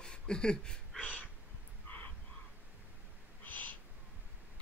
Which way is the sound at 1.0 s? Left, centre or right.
Left.